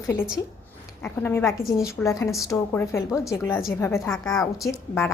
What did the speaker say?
ফেলেছি। এখন আমি বাকি জিনিসগুলো এখানে স্টোর করে ফেলবো, যেগুলো যেভাবে থাকা উচিত বা।